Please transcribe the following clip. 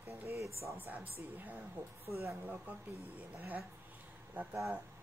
เครื่องรีด 2 3 4 5 6 เฟืองแล้วก็บีนะคะ แล้วก็